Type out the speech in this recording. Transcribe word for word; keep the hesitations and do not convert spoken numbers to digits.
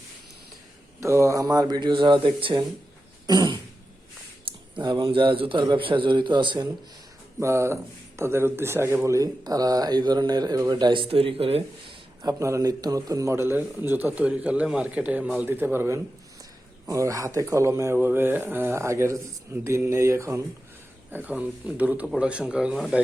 তো আমার ভিডিও যারা দেখছেন এবং যারা জুতার ব্যবসায় জড়িত আছেন বা তাদের উদ্দেশ্যে আগে বলি, তারা এই ধরনের এভাবে ডাইস তৈরি করে আপনারা নিত্য নতুন মডেলের জুতা তৈরি করলে মার্কেটে মাল দিতে পারবেন। ওর হাতে কলমে ওভাবে আগের দিন নেই এখন, এখন দ্রুত প্রোডাকশন করার জন্য।